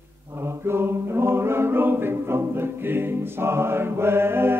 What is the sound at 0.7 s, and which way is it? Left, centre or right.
A capella, right.